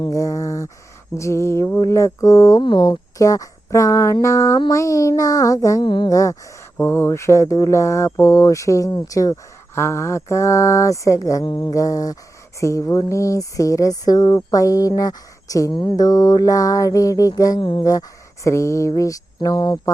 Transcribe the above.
జీవులకు ముఖ్య ప్రాణమైన గంగ, ఓషధుల పోషించు ఆకాశగంగ, శివుని శిరసు పైన చిందులాడిడి గంగ, శ్రీ విష్ణు.